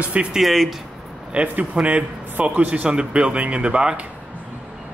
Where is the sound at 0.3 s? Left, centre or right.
Centre.